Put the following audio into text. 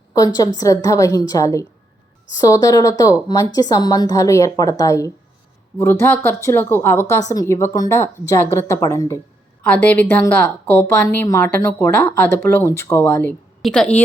కొంచెం శ్రద్ధ వహించాలి. సోదరులతో మంచి సంబంధాలు ఏర్పడతాయి. వృధా ఖర్చులకు అవకాశం ఇవ్వకుండా జాగ్రత్త పడండి. అదేవిధంగా కోపాన్ని, మాటను కూడా అదుపులో ఉంచుకోవాలి. ఇక ఈ